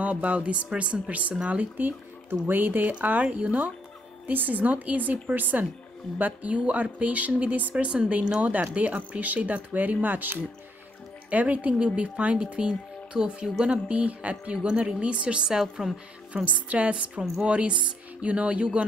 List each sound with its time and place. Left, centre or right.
0.0 s a woman's voice: right
2.2 s speech: right
2.9 s a woman's voice: right; by 15.9 s centre
16.4 s speech: right